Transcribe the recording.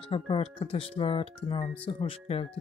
Merhaba arkadaşlar, kanalımıza hoş geldiniz.